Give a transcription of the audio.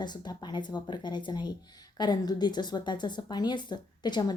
सुद्धा पाण्याचा वापर करायचा नाही, कारण दुधीचं स्वतःचं असं पाणी असतं, त्याच्यामध्ये.